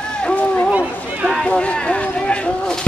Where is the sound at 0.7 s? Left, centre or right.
Right.